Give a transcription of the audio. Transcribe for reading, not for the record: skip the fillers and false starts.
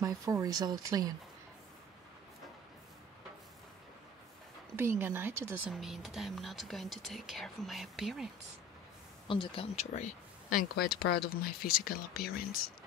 My fur is all clean. Being a knight doesn't mean that I am not going to take care of my appearance. On the contrary, I'm quite proud of my physical appearance.